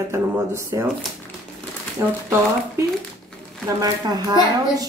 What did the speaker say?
Tá no modo selfie. É o top da marca Harald.